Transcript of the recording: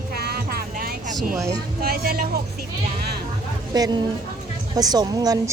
ค่ะถามได้ค่ะ สวย ซอยเส้นละ60จ้า เป็นผสมเงิน